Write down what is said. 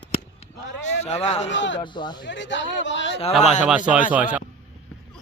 শাবাশ শাবাশ, 6 6।